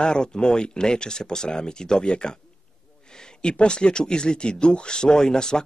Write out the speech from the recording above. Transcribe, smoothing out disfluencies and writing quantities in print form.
Narod moj neće se posramiti dovijeka. I poslije ću izliti duh svoj na svaku.